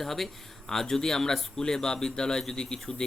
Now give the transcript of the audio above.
হবে। আর যদি আমরা স্কুলে বা বিদ্যালয়ে যদি কিছু।